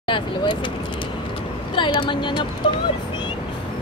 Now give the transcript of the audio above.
Así le voy a decir, trae la mañana por fin.